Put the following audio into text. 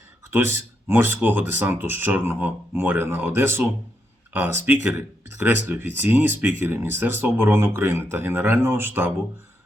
хтось морського десанту з Чорного моря на Одесу. А спікери, підкреслюю, офіційні спікери Міністерства оборони України та Генерального штабу.